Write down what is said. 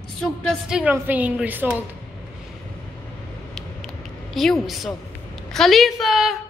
Sukta Stigran Ingrid. Jo, så. Khalifa!